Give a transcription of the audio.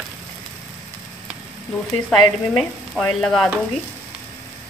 दूसरी साइड भी मैं ऑयल लगा दूंगी।